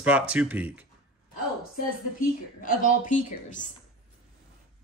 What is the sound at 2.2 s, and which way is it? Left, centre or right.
A woman's voice, left.